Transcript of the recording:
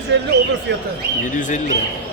150 olur fiyatı. 750 lira.